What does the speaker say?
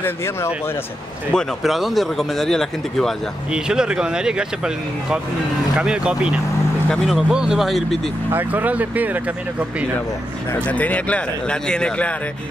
El viernes lo va a poder hacer. Sí. Bueno, pero ¿a dónde recomendaría a la gente que vaya? Y yo le recomendaría que vaya para el camino de Copina. El camino de Copina. ¿Dónde vas a ir, Piti? Al Corral de Piedra, camino de Copina. Mirá vos. La tenía clara, la tiene clara.